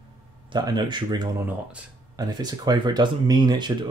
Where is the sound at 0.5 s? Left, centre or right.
Centre.